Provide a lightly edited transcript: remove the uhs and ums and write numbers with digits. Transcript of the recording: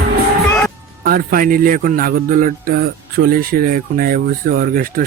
আর finally এখন নাগরদোলাটা চলে এসে এখন অবশ্যই অর্কেস্ট্রা।